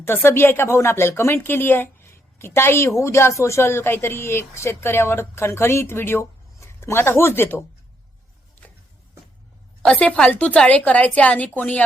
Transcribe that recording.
तसं बी एका भाऊन आपल्याला कमेंट केली आहे की ताई, होऊ द्या सोशल काहीतरी एक शेतकऱ्यावर खणखणीत व्हिडिओ. मग आता होऊच देतो. असे फालतू चाळे करायचे आणि कोणी.